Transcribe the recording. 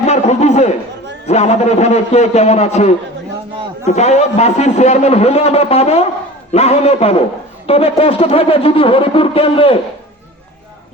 একবার খুঁজতেছে যে আমাদের এখানে কে কেমন আছে। যাই হোক, বাসির চেয়ারম্যান হলে আমরা পাবো, না হলেও পাবো। তবে কষ্ট থাকবে যদি হরিপুর কেন্দ্রে।